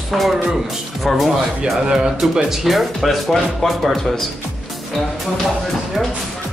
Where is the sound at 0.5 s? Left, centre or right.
Centre.